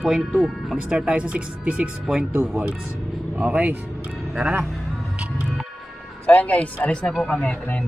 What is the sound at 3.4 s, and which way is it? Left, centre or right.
Speech, centre.